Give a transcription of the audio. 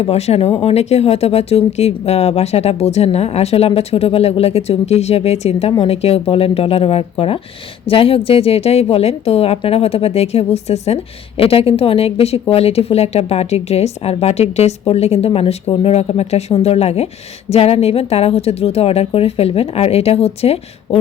বসানো। অনেকে হয়তো বা চুমকি বাসাটা বোঝেন না, আসলে আমরা ছোটোবেলায় ওগুলোকে চুমকি হিসেবে চিনতাম, অনেকে বলেন ডলার ওয়ার্ক করা। যাই হোক, যে যেটাই বলেন, তো আপনারা হয়তো বা দেখে বুঝতেছেন এটা কিন্তু অনেক বেশি কোয়ালিটিফুল একটা বাটিক ড্রেস। আর বাটিক ড্রেস পরলে কিন্তু মানুষকে অন্যরকম একটা সুন্দর লাগে। যারা নেবেন তারা হচ্ছে দ্রুত অর্ডার করে ফেলবেন। আর এটা হচ্ছে।